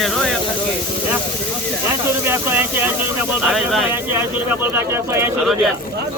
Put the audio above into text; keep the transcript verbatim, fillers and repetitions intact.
એંશી રૂપિયા, એકસો એંશી, એંશી રૂપિયા બોલ, એંશી, એંશી રૂપિયા બોલ, એકસો એંશી રૂપિયા.